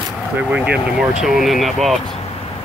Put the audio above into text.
Maybe we can get them to march on in that box.